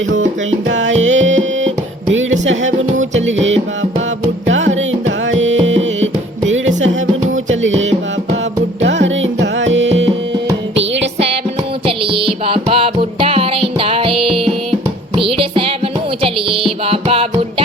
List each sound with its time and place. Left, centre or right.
0.7 s music: right
4.4 s music: right
8.8 s music: right
11.9 s music: right